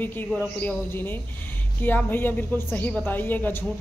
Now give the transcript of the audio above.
की गोरखपुरिया भौजी ने कि आप भैया बिल्कुल सही बताइएगा, झूठ।